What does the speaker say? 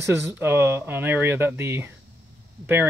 This is an area that the bearing